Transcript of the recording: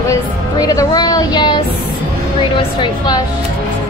It was 3 to the royal, yes. 3 to a straight flush.